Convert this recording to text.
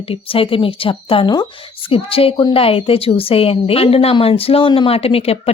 Tips అయితే మీకు చెప్తాను, స్కిప్ చేయకుండా అయితే చూసేయండి. అండ్ నా మనసులో ఉన్న మాట మీకు ఎప్పటి